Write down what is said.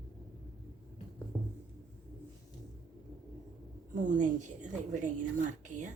3 inch അത് ഇവിടെ ഇങ്ങനെ മാർക്ക് ചെയ്യുക.